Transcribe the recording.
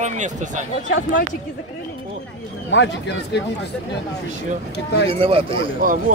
Место занял. Вот сейчас мальчики закрыли, не будет видно. Мальчики, расходитесь, нет, еще китайцы. Виноваты.